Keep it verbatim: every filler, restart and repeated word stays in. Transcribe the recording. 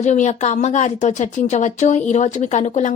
మీ యొక్క అమ్మగారితో చర్చించవచ్చు. ఈ రోజు మీకు అనుకూలంగా.